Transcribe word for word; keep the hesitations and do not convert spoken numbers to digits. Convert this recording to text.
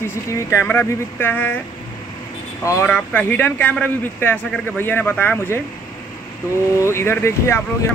सी C T V camera भी बिकता है और आपका हिडन कैमरा भी बिकता है, ऐसा करके भैया ने बताया मुझे। तो इधर देखिए आप लोग।